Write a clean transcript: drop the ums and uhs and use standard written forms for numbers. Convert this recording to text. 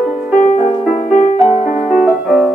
(no speech)